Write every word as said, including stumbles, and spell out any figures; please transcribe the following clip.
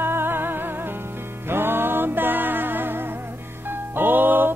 Come back. Oh.